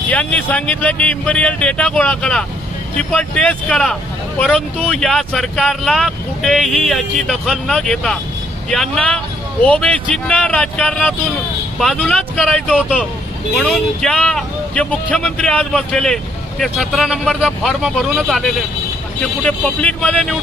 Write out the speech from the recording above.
यांनी सांगितलं की इम्पेरियल डेटा गोळा करा, ट्रिपल टेस्ट करा, परंतु या सरकारला कुठेही याची दखल न घेता यांना ओबीसींना राजकारणातून बाजूलाच करायचं होतं. म्हणून जे मुख्यमंत्री आज बसलेले ते 17 नंबरचा फॉर्म भरूनच आलेले, ते कुठे पब्लिकमध्ये निवडून.